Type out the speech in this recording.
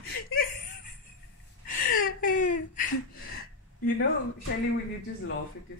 You know, Shelly, when you just laugh at yourself.